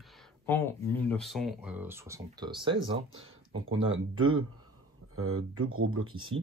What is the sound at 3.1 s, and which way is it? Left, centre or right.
Speech, right.